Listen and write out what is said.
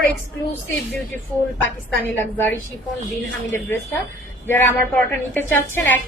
Exclusive beautiful Pakistani luxury chiffon বিন হামিদের ড্রেসটা। যারা আমার পরাটা নিতে চাচ্ছেন, এক